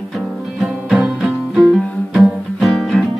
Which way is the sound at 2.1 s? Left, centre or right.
Centre.